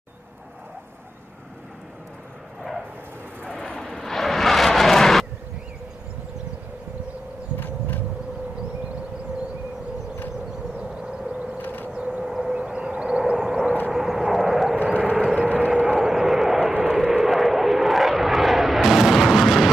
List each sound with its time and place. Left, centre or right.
3.4 s vehicle: centre
10.8 s civil defense siren: centre
11.5 s a sound: left
11.9 s a sound: centre
12.6 s civil defense siren: right
13.9 s vehicle: centre
14.8 s vehicle: right
15.1 s vehicle: centre
15.4 s a sound: right
15.7 s vehicle: centre